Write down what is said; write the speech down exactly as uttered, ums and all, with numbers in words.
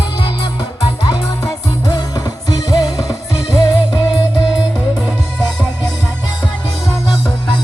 แล้วระเบิดปากกายหัวใจสิเพสิเพสิเพ แต่ไอ้แค่มากันแล้วระเบิดปาก